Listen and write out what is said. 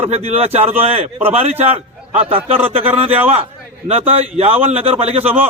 दिलेला चार्ज जो आहे, प्रभारी चार्ज, हा तात्काळ रद्द करण्यात यावा, न तर यावल नगरपालिकेसमोर.